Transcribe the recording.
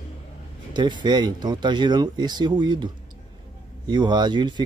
Interfere, então tá gerando esse ruído. E o rádio ele fica